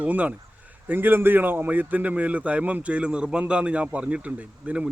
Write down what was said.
തോന്നുകയാണ്. എങ്കിലും എന്ത് ചെയ്യണം? ആ മയ്യത്തിന്റെ മേലിൽ തയമ്മം ചെയ്യൽ നിർബന്ധമാണെന്ന് ഞാൻ പറഞ്ഞിട്ടുണ്ട് ഇതിന്.